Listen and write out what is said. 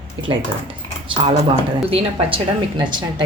ఇట్లా అవుతుందండి, చాలా బాగుంటుంది. పుదీనా పచ్చడి మీకు నచ్చినట్టు.